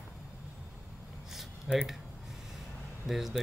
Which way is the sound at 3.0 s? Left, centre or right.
Centre.